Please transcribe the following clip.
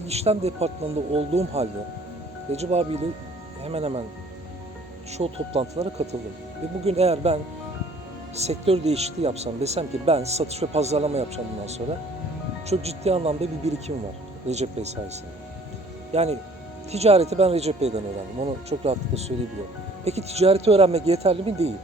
İşlem departmanında olduğum halde Recep abiyle hemen hemen çoğu toplantılara katıldım. Ve bugün eğer ben sektör değişikliği yapsam, desem ki ben satış ve pazarlama yapacağım bundan sonra, çok ciddi anlamda bir birikim var Recep Bey sayesinde. Yani ticareti ben Recep Bey'den öğrendim. Onu çok rahatlıkla söyleyebiliyorum. Peki ticareti öğrenmek yeterli mi? Değil.